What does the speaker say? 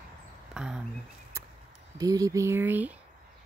Beautyberry.